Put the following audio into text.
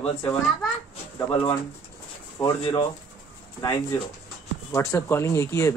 77114090। WhatsApp calling एक ही है।